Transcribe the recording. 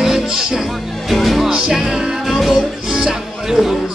Shine, shine on both sides.